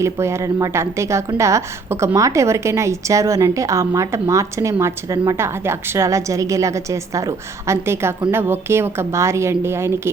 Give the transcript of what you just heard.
మిగిలిపోయారనమాట. అంతేకాకుండా ఒక మాట ఎవరికైనా ఇచ్చారు అని అంటే ఆ మాట మార్చనే మార్చరనమాట. అది అక్షరాలా జరిగేలాగా చేస్తారు. అంతేకాకుండా ఒకే ఒక భార్య అండి ఆయనకి.